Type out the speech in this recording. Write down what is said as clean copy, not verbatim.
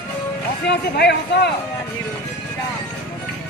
ହସି ହସି ଭାଇ ହସ।